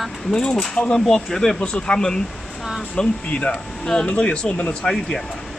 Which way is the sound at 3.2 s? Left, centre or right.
Left.